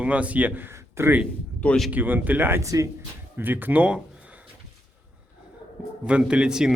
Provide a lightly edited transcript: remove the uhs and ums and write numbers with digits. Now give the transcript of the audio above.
У нас є три точки вентиляції, вікно, вентиляційна.